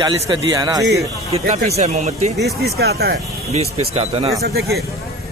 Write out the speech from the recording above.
40 का दिया है ना? कितना पीस है मोमबत्ती? 20 पीस का आता है। 20 पीस का आता है ना? ये सब देखिए।